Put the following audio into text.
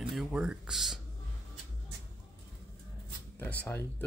And it works. That's how you do.